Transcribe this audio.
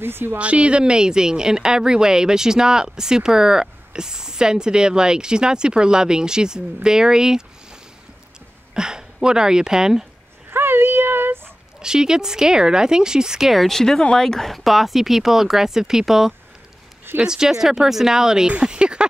She's amazing in every way, but she's not super sensitive. Like, she's not super loving. She's very... What are you, Penn? Hi, Leahs. She gets scared. I think she's scared. She doesn't like bossy people, aggressive people. It's just her personality. You